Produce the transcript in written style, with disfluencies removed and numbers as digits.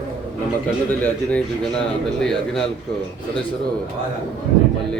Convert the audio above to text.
ನಮ್ಮ ತಂಡದಲ್ಲಿ 15 ಜನದಲ್ಲಿ 14 ಸದಸ್ಯರು ನಮ್ಮಲ್ಲಿ.